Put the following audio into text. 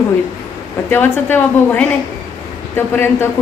होईल. मग तेव्हाच तेव्हा बघू आहे नाही तोपर्यंत.